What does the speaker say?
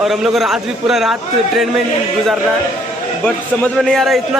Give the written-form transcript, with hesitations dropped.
और हम लोग को रात भी पूरा रात ट्रेन में गुजारना है, बट समझ में नहीं आ रहा है इतना।